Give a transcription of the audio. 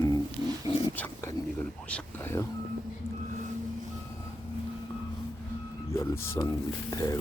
잠깐 이걸 보실까요? 열선.